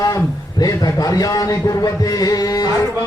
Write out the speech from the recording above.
ప్రేత కార్యాన్ని కుర్వతే. సర్వం.